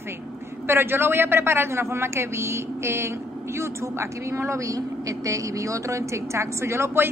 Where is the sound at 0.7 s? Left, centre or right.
Right.